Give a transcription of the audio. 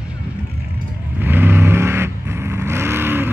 (no speech)